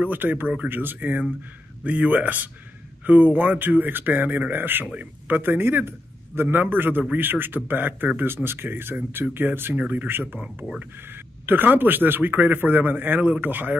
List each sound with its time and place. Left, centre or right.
0.0 s a man's voice: right
10.4 s speech: centre
10.8 s a man's voice: right